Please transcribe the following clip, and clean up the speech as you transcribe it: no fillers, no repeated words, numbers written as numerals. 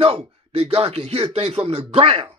Know that God can hear things from the ground.